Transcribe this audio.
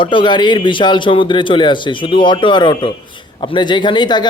Auto গাড়ির বিশাল সমুদ্রে চলে আসছে, শুধু অটো আর অটো। আপনি যেখানেই তাকাবেন।